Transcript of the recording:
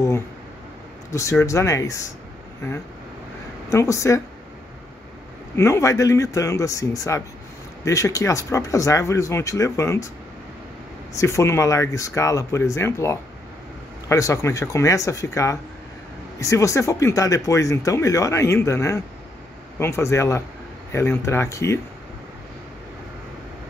Senhor dos Anéis, né? Então você não vai delimitando assim, sabe? Deixa que as próprias árvores vão te levando. Se for numa larga escala, por exemplo, ó. Olha só como é que já começa a ficar. E se você for pintar depois, então, melhor ainda, né? Vamos fazer ela entrar aqui.